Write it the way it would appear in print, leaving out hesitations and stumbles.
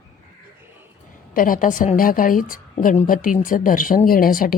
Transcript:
तर आता संध्याकाळीच गणपतींचं दर्शन घेण्यासाठी.